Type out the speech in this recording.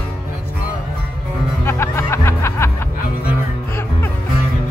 That's horrible. I was never.